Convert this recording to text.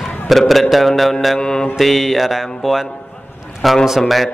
ប្រព្រឹត្តទៅនៅនឹងទីអារាមវត្តអង្គសមា។